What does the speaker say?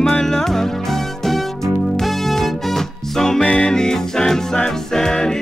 My love. So many times I've said it.